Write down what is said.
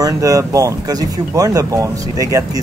Burn the bone, because if you burn the bones, they get this.